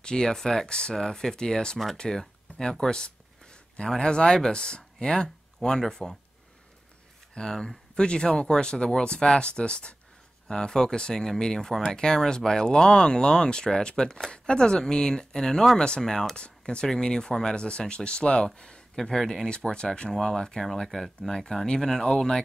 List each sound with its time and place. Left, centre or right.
0.0 s speech: centre
7.3 s speech: centre
15.8 s speech: left
16.1 s speech: centre
16.3 s speech: left
18.9 s speech: centre
19.5 s speech: left